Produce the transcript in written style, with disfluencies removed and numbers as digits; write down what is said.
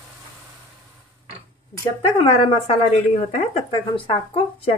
जब तक हमारा मसाला रेडी होता है तब तक हम साग को चेक।